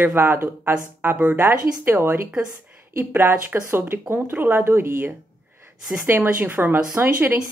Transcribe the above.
Observado as abordagens teóricas e práticas sobre controladoria, sistemas de informações.